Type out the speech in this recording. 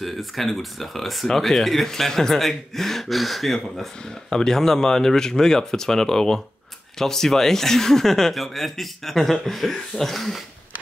Ist keine gute Sache. Also, eBay Kleinanzeigen würde ich Finger von lassen. Ja. Aber die haben da mal eine Richard Mille gehabt für 200 Euro. Glaubst du, die war echt? Ich glaube eher nicht.